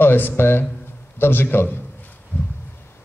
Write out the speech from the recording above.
OSP Dobrzykowie.